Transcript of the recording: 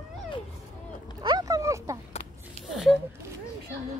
Arkadaşlar.